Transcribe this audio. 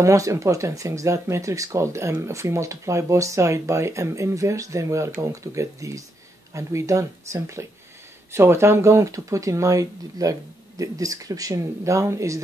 Most important thing, that matrix called M, if we multiply both sides by M inverse, then we are going to get these, and we done simply. So what I'm going to put in my description down is